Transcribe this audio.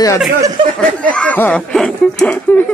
Yan.